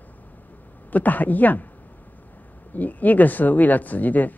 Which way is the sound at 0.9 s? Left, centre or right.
Left.